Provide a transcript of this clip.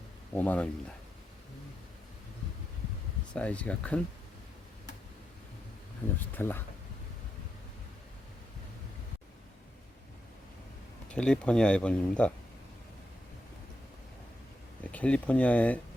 5만원입니다. 사이즈가 큰 한엽 스텔라. 캘리포니아 에번입니다. 캘리포니아의